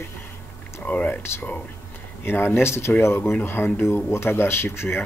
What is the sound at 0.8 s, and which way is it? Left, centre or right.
Speech, left.